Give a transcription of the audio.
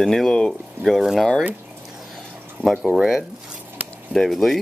Danilo Gallinari, Michael Redd, David Lee.